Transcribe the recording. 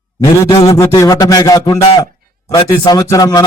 నిరుద్యోగ భృతి ఇవ్వటమే కాకుండా ప్రతి సంవత్సరం మనం.